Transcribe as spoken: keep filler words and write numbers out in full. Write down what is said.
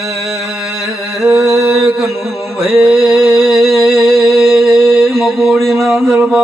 કનુ ભાઈ મગોડીના દરબાર.